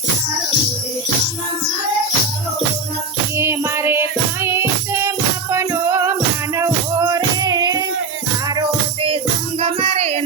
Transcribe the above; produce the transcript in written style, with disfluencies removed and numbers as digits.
એ મારે કઈ તે માપનો માનવો રે, તારો તે સંગ મારે.